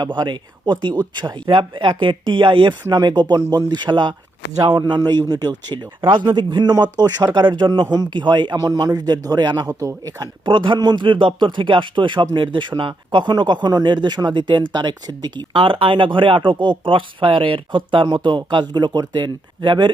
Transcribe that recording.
ব্যবহারে অতি উৎসাহী। র্যাব একে TIF নামে গোপন বন্দিশালা, যা অন্যান্য ইউনিটেও ছিল। রাজনৈতিক ভিন্নমত ও সরকারের জন্য হুমকি হয় এমন মানুষদের ধরে আনা হতো এখানে। প্রধানমন্ত্রীর দপ্তর থেকে আসতো এসব নির্দেশনা। কখনো কখনো নির্দেশনা দিতেন তারেক সিদ্দিকী। আর আয়নাঘরে আটক ও ক্রস ফায়ারের হত্যার মতো কাজগুলো করতেন র্যাবের।